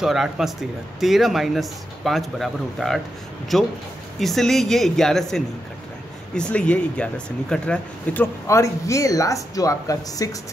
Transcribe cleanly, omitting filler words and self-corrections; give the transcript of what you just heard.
और 8 5 13, 13 माइनस 5 बराबर होता है 8, जो इसलिए ये 11 से नहीं कट रहा है, इसलिए ये 11 से नहीं कट रहा है मित्रों। और ये लास्ट जो आपका सिक्स्थ।